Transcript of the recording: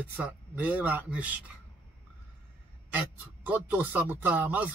Nema ništa. Eto, konto sam u ta.